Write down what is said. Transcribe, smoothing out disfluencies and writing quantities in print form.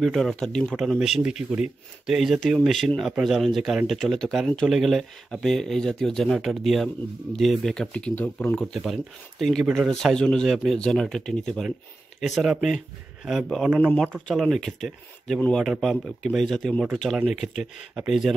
Incubator অর্থাৎ ডিম ফোটানো মেশিন বিক্রি করি। তো এই জাতীয় মেশিন আপনারা জানেন যে কারেন্টে চলে। তো কারেন্ট চলে গেলে আপনি এই জাতীয় জেনারেটর দিয়ে ব্যাকআপটি কিন্তু পূরণ করতে পারেন। তো ইনকিউবেটরের সাইজ অনুযায়ী আপনি জেনারেটরটি নিতে পারেন। এছাড়া আপনি অন্যান্য মোটর চালানোর ক্ষেত্রে, যেমন ওয়াটার পাম্প কিংবা এই জাতীয় মোটর চালানোর ক্ষেত্রে আপনি এই